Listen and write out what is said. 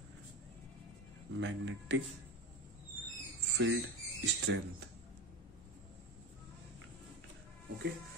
Magnetic field strength. Okay.